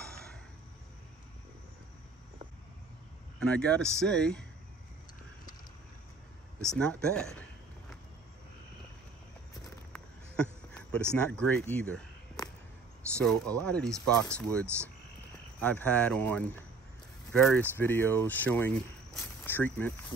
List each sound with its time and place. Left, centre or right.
3.3 s speech: centre
6.7 s speech: centre
9.9 s a sound: centre
11.1 s speech: centre
12.4 s a sound: centre
13.2 s speech: centre